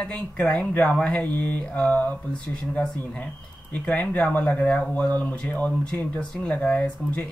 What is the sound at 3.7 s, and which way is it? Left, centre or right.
Speech, centre.